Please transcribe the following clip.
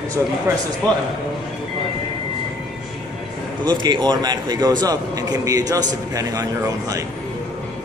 So if you press this button, the liftgate automatically goes up and can be adjusted depending on your own height.